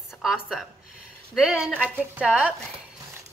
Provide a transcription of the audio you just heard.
Awesome. Then I picked up